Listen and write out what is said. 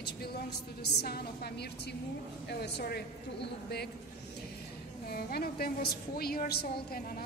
Which belongs to the son of Amir Timur, sorry, to Ulugbek. One of them was 4 years old and another.